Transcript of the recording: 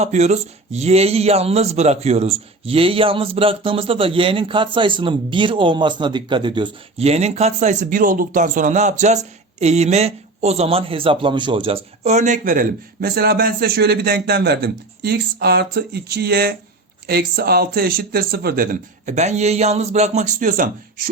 Yapıyoruz? Y'yi yalnız bırakıyoruz. Y'yi yalnız bıraktığımızda da y'nin katsayısının 1 olmasına dikkat ediyoruz. Y'nin katsayısı 1 olduktan sonra ne yapacağız? Eğimi o zaman hesaplamış olacağız. Örnek verelim. Mesela ben size şöyle bir denklem verdim. X artı 2y eksi 6 eşittir 0 dedim. Ben y'yi yalnız bırakmak istiyorsam şu